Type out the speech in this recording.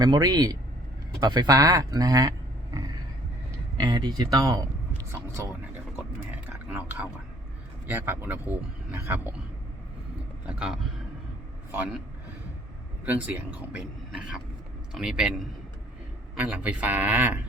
Memory ปรับไฟฟ้านะฮะ แอร์ดิจิตอล2โซนนะเดี๋ยวกดไม่ให้อากาศข้างนอกเข้าก่อน แยกปรับอุณหภูมินะครับผม แล้วก็ front เครื่องเสียงของเบนซ์นะครับ ตรงนี้เป็น ม่านหลังไฟฟ้า